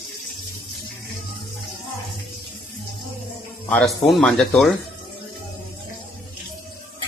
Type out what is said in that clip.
அரை ஸ்பூன் மஞ்சத்தூள்.